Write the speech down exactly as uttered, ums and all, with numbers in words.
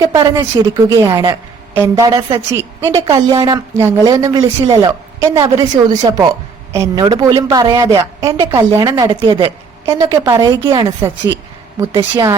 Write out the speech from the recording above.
പറഞ്ഞ് ചിരിക്കുകയാണ്. എന്താടാ സച്ചി, നിന്റെ കല്യാണം ഞങ്ങളെ ഒന്നും വിളിച്ചില്ലല്ലോ എന്ന് അവര് ചോദിച്ചപ്പോ എന്നോട് പോലും പറയാതെയാ എന്റെ കല്യാണം നടത്തിയത് എന്നൊക്കെ പറയുകയാണ് സച്ചി. മുത്തശ്ശി.